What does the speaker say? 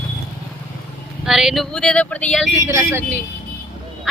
అరే నువ్వు ఊదేటప్పుడు తీయాల్సింది రా సన్ని.